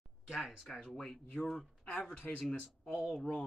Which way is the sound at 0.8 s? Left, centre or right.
Centre.